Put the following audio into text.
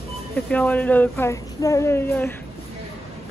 If y'all want to know the price, $9.99.